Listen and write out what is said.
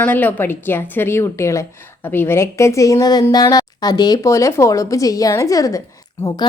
ആണല്ലോ പഠിക്കുക ചെറിയ കുട്ടികളെ. അപ്പോൾ ഇവരൊക്കെ ചെയ്യുന്നത് എന്താണ്, അതേപോലെ ഫോളോ അപ്പ് ചെയ്യുകയാണ് ചെറുത്. മോൾക്ക്.